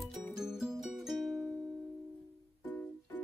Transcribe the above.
(no speech)